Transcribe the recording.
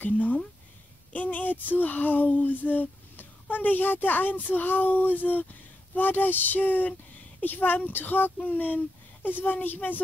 Genommen in ihr Zuhause. Und ich hatte ein Zuhause. War das schön. Ich war im Trockenen. Es war nicht mehr so.